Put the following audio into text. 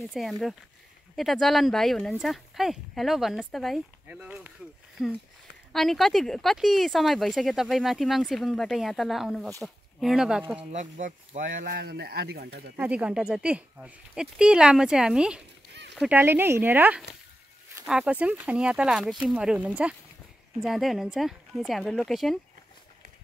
यो चाहिँ हाम्रो यता जलन भाइ हुनुहुन्छ। खै हेलो भन्नुहोस् त भाइ। हेलो। अनि कति कति समय भइसक्यो तपाईँ माथि माङ्सेबुङबाट यहाँ तल आउनुभएको, हिँड्नु भएको? लगभग भयो होला आधी घन्टा जति। आधी घन्टा जति। यति लामो चाहिँ हामी खुट्टाले नै हिँडेर आएको छौँ। अनि यहाँ तल हाम्रो टिमहरू हुनुहुन्छ, जाँदै हुनुहुन्छ। यो चाहिँ हाम्रो लोकेसन।